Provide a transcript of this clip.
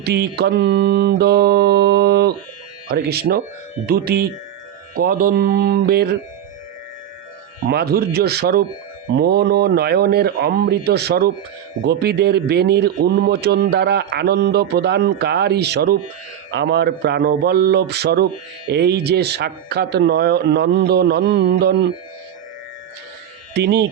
কন্দ, হরে কৃষ্ণ, দ্যুতি কদম্বের মাধুর্য স্বরূপ, মন ও নয়নের অমৃত স্বরূপ, গোপীদের বেণীর উন্মোচন দ্বারা আনন্দ প্রদানকারী স্বরূপ, আমার প্রাণবল্লভ স্বরূপ, এই যে সাক্ষাৎ নন্দনন্দন, তিনি।